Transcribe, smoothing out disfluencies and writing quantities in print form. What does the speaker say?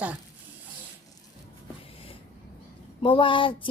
บ่ว่า